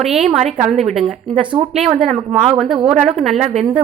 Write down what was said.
ஒரே மாதிரி கலந்து விடுங்க. இந்த சூட்லேயே வந்து நமக்கு மாவு வந்து ஓரளவுக்கு நல்லா வெந்து